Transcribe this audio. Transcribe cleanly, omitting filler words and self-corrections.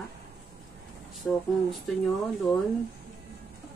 So, kung gusto nyo doon,